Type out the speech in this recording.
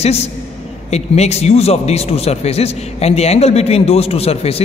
It makes use of these two surfaces, and the angle between those two surfaces.